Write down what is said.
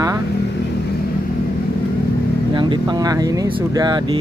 Yang di tengah ini sudah di